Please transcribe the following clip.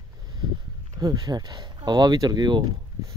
Oh, shit. हवा भी चल गई वो।